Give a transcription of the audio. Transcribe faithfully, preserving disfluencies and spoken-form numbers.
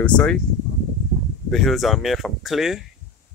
Hillside. The hills are made from clay.